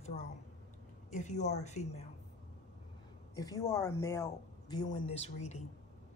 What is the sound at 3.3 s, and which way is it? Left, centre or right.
Speech, centre.